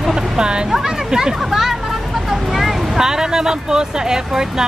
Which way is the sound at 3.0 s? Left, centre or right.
Right.